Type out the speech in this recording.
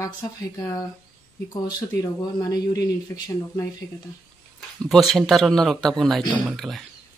Baksa phaika iko suti rogo mane urine infection rok nai phaika ta. Bo center o norok tabuk nai tongmani kwlai?